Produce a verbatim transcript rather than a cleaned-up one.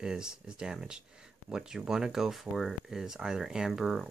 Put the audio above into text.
is, is damaged. What you wanna go for is either amber.